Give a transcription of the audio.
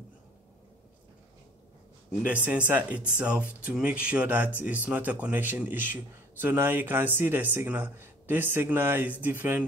the sensor itself to make sure that it's not a connection issue. So now you can see the signal. This signal is different.